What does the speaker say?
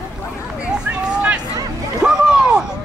Come on!